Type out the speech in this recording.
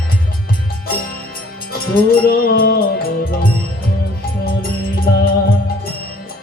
Purav রসলীলা।